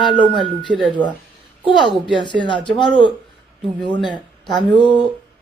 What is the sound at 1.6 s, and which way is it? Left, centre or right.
Speech, left.